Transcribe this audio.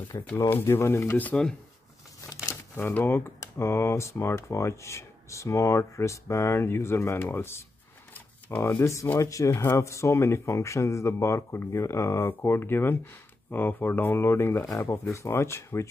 Catalog given in this one. Catalog, smartwatch, smart wristband, user manuals. This watch have so many functions. Is the barcode code given for downloading the app of this watch, which